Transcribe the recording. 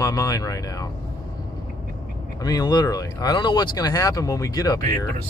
My mind right now. I mean, literally. I don't know what's going to happen when we get up here.